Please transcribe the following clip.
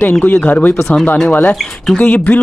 इनको ये घर भाई पसंद आने वाला है, क्योंकि ये।